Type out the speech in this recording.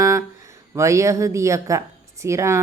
വയഹ്ദിയക.